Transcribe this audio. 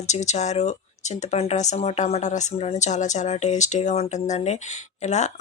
మజ్జిగ చారు, చింతపండు రసము, టమాటా రసంలోని చాలా చాలా టేస్టీగా ఉంటుందండి. ఇలా.